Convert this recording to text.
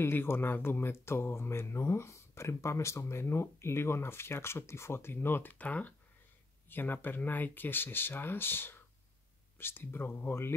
Λίγο να δούμε το μενού. Πριν πάμε στο μενού, λίγο να φτιάξω τη φωτεινότητα για να περνάει και σε εσάς στην προβολή.